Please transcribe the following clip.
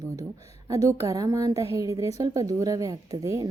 ಅದು ಕರಾಮ ಅಂತ ಹೇಳಿದರೆ ಸ್ವಲ್ಪ ದೂರವೇ ಆಗ್ತದೆ.